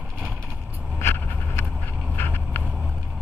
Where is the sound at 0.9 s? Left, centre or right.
Left.